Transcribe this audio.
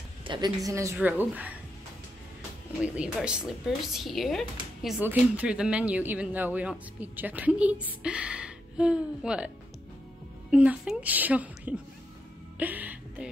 Devin's in his robe. We leave our slippers here. He's looking through the menu even though we don't speak Japanese. What? Nothing's showing.